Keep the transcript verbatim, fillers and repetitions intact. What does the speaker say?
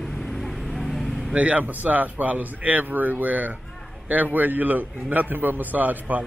They got massage parlors everywhere. Everywhere you look, there's nothing but massage parlors.